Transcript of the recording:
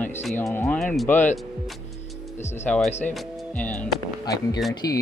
Might see online, but this is how I save it, and I can guarantee